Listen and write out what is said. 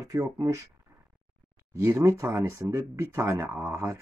Yokmuş. 20 tanesinde bir tane A harfi.